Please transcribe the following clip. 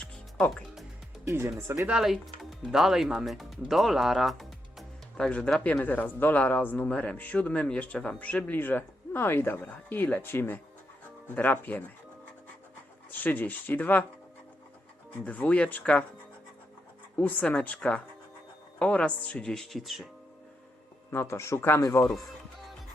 Ok, idziemy sobie dalej. Dalej mamy dolara. Także drapiemy teraz dolara z numerem 7. Jeszcze Wam przybliżę. No i dobra, i lecimy. Drapiemy. 32, dwójeczka, ósemeczka oraz 33. No to szukamy worów.